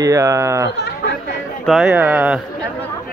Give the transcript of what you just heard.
Tới.